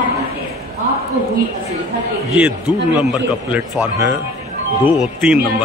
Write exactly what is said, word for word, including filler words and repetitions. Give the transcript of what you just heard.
ये दो नंबर का प्लेटफॉर्म है, दो और तीन नंबर।